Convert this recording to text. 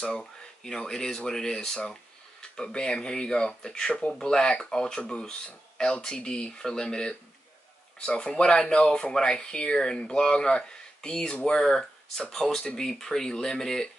So, you know, it is what it is. So, but bam, here you go. The triple black Ultraboost LTD for limited. So from what I know, from what I hear and blog, these were supposed to be pretty limited.